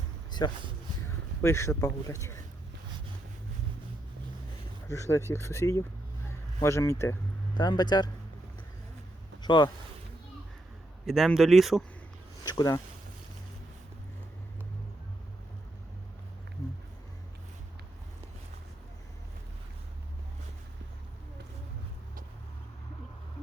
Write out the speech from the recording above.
Все. Вийшли погулять. Прийшли всіх сусідів. Можемо йти. Там, батяр? Що? Ідемо до лісу? Чи куди?